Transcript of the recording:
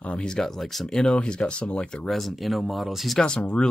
He's got like some Inno. He's got some of like the resin Inno models. He's got some really